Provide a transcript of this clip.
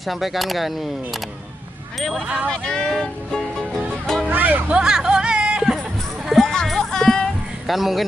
Sampaikan nggak nih? Ada yang mau disampaikan? Kan mungkin.